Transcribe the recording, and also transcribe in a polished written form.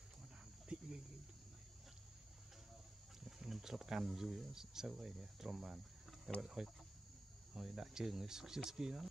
ខ្ញុំធ្លាប់កាន់យូរសូវអីទ្រាំបានតែបើឲ្យដាក់ជើងស្គីស្គី។